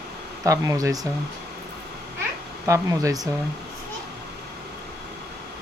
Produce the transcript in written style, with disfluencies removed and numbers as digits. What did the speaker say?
ताप मोजायचं, ताप मोजायचं.